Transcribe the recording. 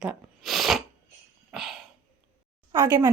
ಅಂತ. ಹಾಗೆ.